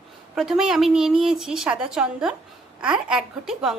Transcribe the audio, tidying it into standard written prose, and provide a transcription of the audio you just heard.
প্রথমেই আমি নিয়ে নিয়েছি সাদা চন্দন আর এক ঘটি গঙ্গা।